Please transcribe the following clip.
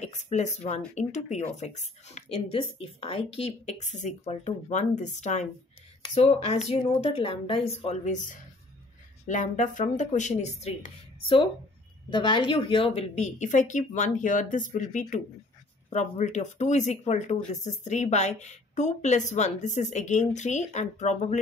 X plus 1 into P of x. In this, if I keep x is equal to 1 this time, so as you know that lambda is always, lambda from the question is 3. So the value here will be, if I keep 1 here, this will be 2. Probability of 2 is equal to, this is 3 by 2 plus 1, this is again 3, and probability